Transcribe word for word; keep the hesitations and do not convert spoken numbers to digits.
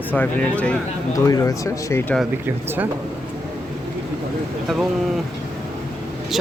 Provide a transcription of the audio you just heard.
সয়াবিনের যেই দই রয়েছে সেইটা বিক্রি হচ্ছে এবং।